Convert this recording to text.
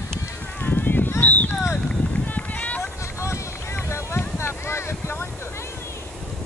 Running across the field, they're letting that flag get behind us.